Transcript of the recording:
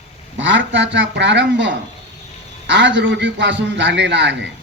भारताचा प्रारंभ आज रोजीपासून झालेला आहे.